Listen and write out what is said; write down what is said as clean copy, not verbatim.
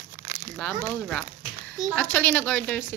Bubble wrap. Actually, nag-order sila.